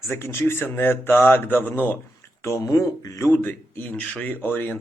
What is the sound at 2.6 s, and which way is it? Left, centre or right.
Speech, left.